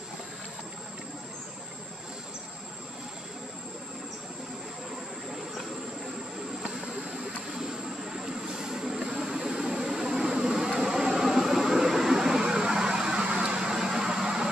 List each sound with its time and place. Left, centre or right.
8.1 s vehicle: centre